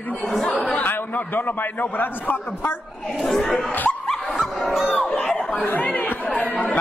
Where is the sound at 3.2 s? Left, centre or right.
Centre.